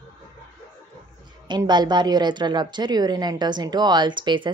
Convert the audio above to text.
In bulbar urethral rupture, urine enters into all spaces.